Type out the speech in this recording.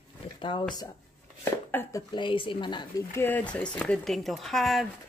The towels at the place, it might not be good, so it's a good thing to have.